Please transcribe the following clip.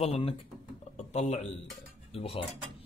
انك تطلع البخار.